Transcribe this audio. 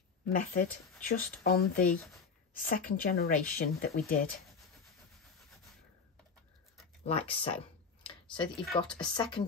method just on the second generation that we did, like so, so that you've got a second